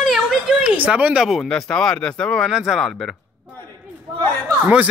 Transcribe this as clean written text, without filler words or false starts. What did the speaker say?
Sta punta a punta, sta, guarda, sta proprio innanzi all'albero. Mo.